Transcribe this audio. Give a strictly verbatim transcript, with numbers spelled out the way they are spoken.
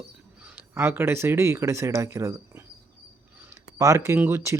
ಆ ಕಡೆ ಸೈಡು, ಈ ಕಡೆ ಸೈಡ್ ಹಾಕಿರೋದು. ಪಾರ್ಕಿಂಗು. ಚಿ.